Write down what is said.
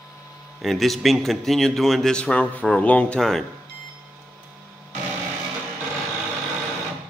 And this been continue doing this for a long time.